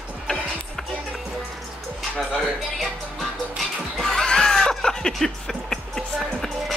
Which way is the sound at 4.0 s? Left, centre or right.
Centre.